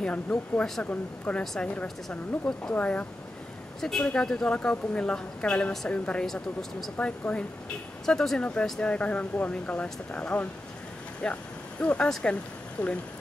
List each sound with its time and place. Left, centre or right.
0.0 s speech: centre
3.8 s speech: centre
6.2 s speech: centre
7.0 s speech: centre
12.1 s speech: centre
12.8 s speech: left